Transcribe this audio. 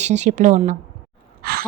రిలేషన్షిప్లో ఉన్నాం.